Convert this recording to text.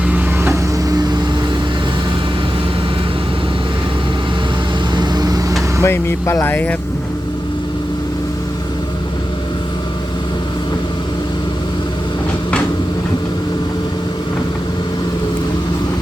ไม่มีปลาไหลครับ